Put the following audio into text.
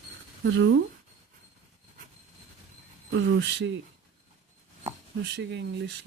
Rishi. ಋಷಿಗೆ English.